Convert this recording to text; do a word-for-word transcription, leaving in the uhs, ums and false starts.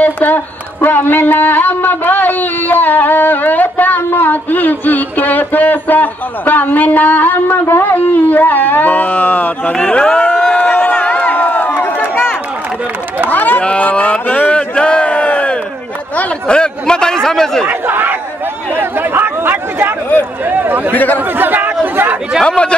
देश में नाम भैया होता मोदी जी के देश में नाम भैया। क्या बात है, जय। अरे मत आइए सामने से। हम।